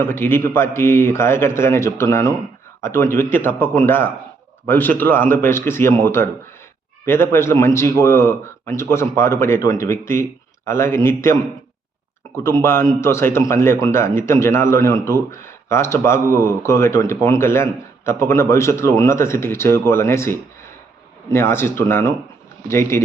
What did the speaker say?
ఒక TDP party కార్యకర్తగానే చెప్తున్నాను. అటువంటి వ్యక్తి తప్పకుండా భవిష్యత్తులో ఆంధ్రప్రదేశ్కి సీఎం అవుతాడు. పేద ప్రజల మంచి కోసం పాటుపడేటువంటి వ్యక్తి. అలాగే నిత్యం కుటుంబంతో సైతం పని లేకుండా నిత్యం జనాల్లోనే ఉంటూ రాష్ట్ర బాగు కోరేటువంటి పవన్ కళ్యాణ్ తప్పకుండా భవిష్యత్తులో ఉన్నత స్థితికి చేరుకోవాలనేసి నేను ఆశిస్తున్నాను. జై టీడీపీ.